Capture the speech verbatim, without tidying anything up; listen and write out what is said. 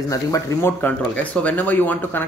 Is nothing but remote control, guys. So whenever you want to connect